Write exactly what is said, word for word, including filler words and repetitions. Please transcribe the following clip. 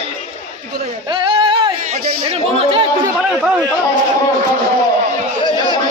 এই, এই, এই, এখানে বোম আছে, তুই পালা, পালা, পালা।